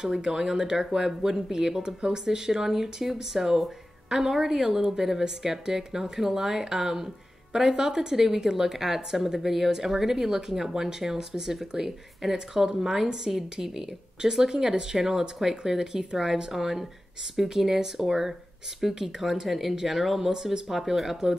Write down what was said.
Going on the dark web wouldn't be able to post this shit on YouTube, so I'm already a little bit of a skeptic, not gonna lie. But I thought that today we could look at some of the videos, and we're gonna be looking at one channel specifically, and it's called Mindseed TV. Just looking at his channel, it's quite clear that he thrives on spookiness or spooky content in general. Most of his popular uploads